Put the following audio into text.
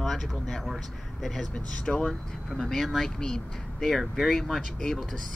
Networks that has been stolen from a man like me, they are very much able to